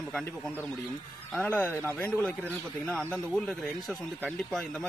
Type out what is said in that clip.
நம்ம கண்டிப்பாக கொண்டு வர முடியும். அதனால் நான் வேண்டுகோள் வைக்கிறது என்னன்னு பார்த்தீங்கன்னா, அந்தந்த ஊரில் இருக்கிற யங்ஸ்டர்ஸ் வந்து கண்டிப்பாக இந்த மாதிரி.